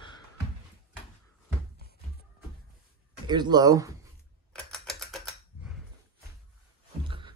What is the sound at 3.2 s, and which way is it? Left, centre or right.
Speech, centre.